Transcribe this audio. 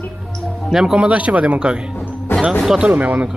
Ne-am comandat ceva de mâncare. Da? Toată lumea mănâncă.